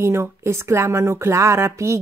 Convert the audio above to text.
Esclamano Clara, Pig.